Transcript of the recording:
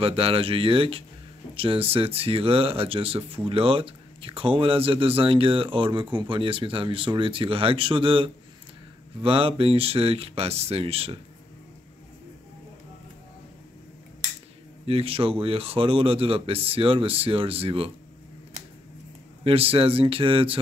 و درجه یک، جنس تیغه از جنس فولاد که کاملا ضد زنگ، آرم کمپانی اسمیت ویلسون روی تیغه حک شده و به این شکل بسته می‌شه. یک چاقوی خارق العاده و بسیار بسیار زیبا. مرسی از اینکه تا.